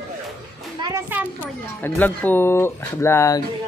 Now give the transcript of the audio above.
Para saan po yan? Nag-vlog po. Vlog.